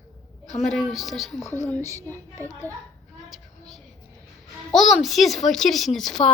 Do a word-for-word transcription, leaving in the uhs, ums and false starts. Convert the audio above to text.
Kamera göstersen. Kullanışlı. Bekle. Oğlum siz fakirsiniz. Fa.